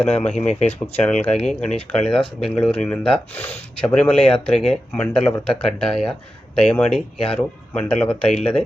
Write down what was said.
ಮಹಿಮೆ ಫೇಸ್ಬುಕ್ ಚಾನೆಲ್ಗಾಗಿ ಗಣೇಶ್ ಕಾಳಿದಾಸ್, ಬೆಂಗಳೂರಿನಿಂದ. ಶಬರಿಮಲೆ ಯಾತ್ರೆಗೆ ಮಂಡಲ ವ್ರತ ಕಡ್ಡಾಯ. ದಯಮಾಡಿ ಯಾರು ಮಂಡಲ ವ್ರತ ಇಲ್ಲದೆ.